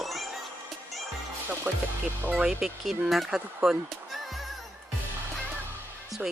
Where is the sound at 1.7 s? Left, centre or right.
Centre.